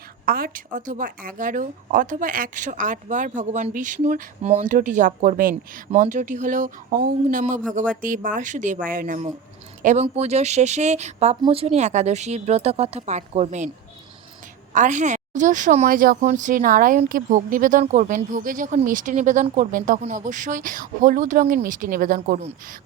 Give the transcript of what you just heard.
8 অথবা 11 অথবা 108 বার ভগবান বিষ্ণুর মন্ত্রটি জপ করবেন। মন্ত্রটি হলো ওং নমো ভগবতে বাসুদেবায় নমঃ। এবং পুজোর শেষে পাপমোচনী একাদশীর ব্রতকথা পাঠ করবেন। আর হ্যাঁ, পুজোর সময় যখন শ্রী নারায়ণকে ভোগ নিবেদন করবেন, ভোগে যখন মিষ্টি নিবেদন করবেন, তখন অবশ্যই হলুদ রঙের মিষ্টি নিবেদন করুন।